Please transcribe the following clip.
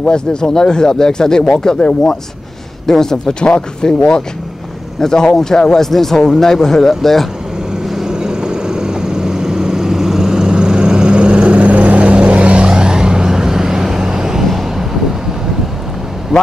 Residential neighborhood up there, because I did walk up there once doing some photography work. There's a whole entire residential neighborhood up there.